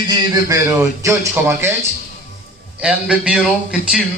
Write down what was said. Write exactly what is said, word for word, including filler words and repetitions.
Bibedo George Komakech en bibino ki team.